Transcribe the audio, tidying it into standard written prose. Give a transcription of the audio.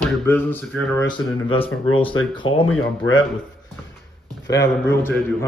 For your business, if you're interested in investment real estate, call me. I'm Brett with Fathom Realty. I do